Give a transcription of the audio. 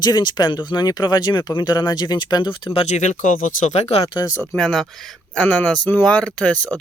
9 pędów. No nie prowadzimy pomidora na 9 pędów, tym bardziej wielkoowocowego, a to jest odmiana Ananas Noir, to jest